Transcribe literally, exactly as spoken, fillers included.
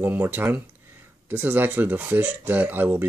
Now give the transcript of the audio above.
One more time. This is actually the fish that I will be